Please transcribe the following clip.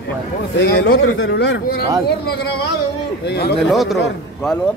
En el otro celular. Por amor lo ha grabado. En el otro. ¿Cuál otro?